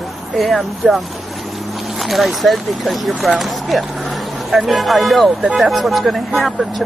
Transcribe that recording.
And I said, because you're brown skin. I mean, I know that that's what's going to happen to